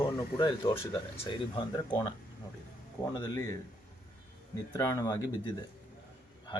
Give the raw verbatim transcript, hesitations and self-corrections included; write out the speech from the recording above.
ಕೂಡ ಇಲ್ಲಿ ತೋರಿಸಿದ್ದಾರೆ. ಸೈರಿಭ ಅಂದರೆ ಕೋಣ ನೋಡಿ, ಕೋಣದಲ್ಲಿ ನಿತ್ರಾಣವಾಗಿ ಬಿದ್ದಿದೆ.